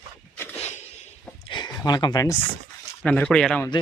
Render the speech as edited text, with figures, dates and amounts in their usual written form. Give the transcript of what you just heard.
வணக்கம் ஃப்ரெண்ட்ஸ், நம்ம இருக்கக்கூடிய இடம் வந்து.